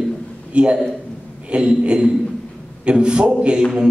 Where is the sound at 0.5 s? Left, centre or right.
Right.